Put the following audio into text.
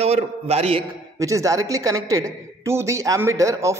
Our variac, which is directly connected to the ammeter of